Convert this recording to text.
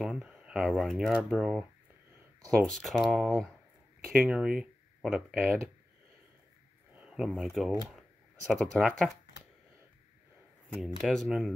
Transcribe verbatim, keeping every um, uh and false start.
One. Uh, Ryan Yarbrough, Close Call, Kingery. What up, Ed? What up, Mike O? Sato Tanaka, Ian Desmond.